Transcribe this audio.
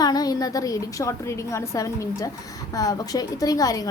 ആണ് ഇന്നത്തെ reading. Short reading ആണ്, 7 മിനിറ്റ്. പക്ഷേ ഇത്രയും കാര്യങ്ങൾ.